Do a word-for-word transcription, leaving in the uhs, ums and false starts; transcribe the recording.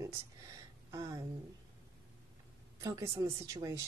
Um, focus on the situation.